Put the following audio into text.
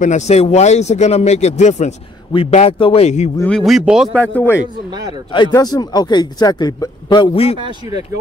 And I say, why is it gonna make a difference? We backed away. We both backed away. It doesn't matter. It doesn't. Okay, exactly. But we asked you to go.